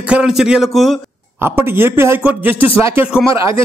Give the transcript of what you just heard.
ధిక్కరణ చర్యలకు అప్పటి AP high court justice Rakesh Kumar.